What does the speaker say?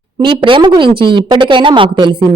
మీ ప్రేమ గురించి ఇప్పటికైనా మాకు తెలిసింది.